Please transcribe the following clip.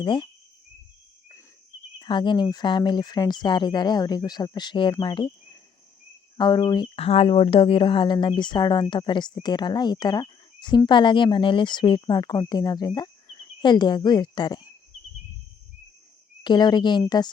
ಇದೆ. ಹಾಗೆ ನಿಮ್ಮ ಫ್ಯಾಮಿಲಿ ಫ್ರೆಂಡ್ಸ್ ಯಾರಿದ್ದಾರೆ ಅವರಿಗೂ ಸ್ವಲ್ಪ ಶೇರ್ ಮಾಡಿ. ಅವರು ಹಾಲು ಒಡೆದೋಗಿರೋ ಹಾಲನ್ನು ಬಿಸಾಡೋ ಅಂಥ ಪರಿಸ್ಥಿತಿ ಇರಲ್ಲ. ಈ ಥರ ಸಿಂಪಲಾಗಿ ಮನೇಲಿ ಸ್ವೀಟ್ ಮಾಡ್ಕೊಂಡು ತಿನ್ನೋದ್ರಿಂದ ಹೆಲ್ದಿಯಾಗೂ ಇರ್ತಾರೆ. ಕೆಲವರಿಗೆ ಇಂಥ.